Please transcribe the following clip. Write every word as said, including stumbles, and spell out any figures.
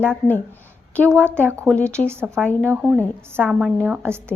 लागणे किंवा त्या खोलीची सफाई न होणे सामान्य असते.